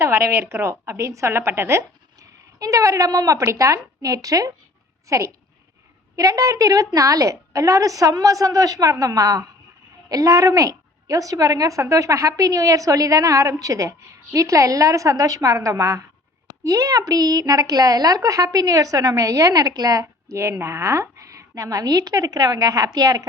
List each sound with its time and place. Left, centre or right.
0.0 s a woman's voice: right